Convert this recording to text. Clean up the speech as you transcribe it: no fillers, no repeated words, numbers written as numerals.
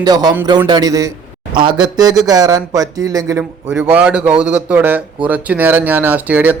Home ഗ്രൗണ്ടാണിത്. അകത്തേക്ക് കയറാൻ പറ്റിയില്ലെങ്കിലും ഒരുപാട് കൗതുകത്തോടെ കുറച്ചു നേരം ഞാൻ ആ സ്റ്റേഡിയത്തെ.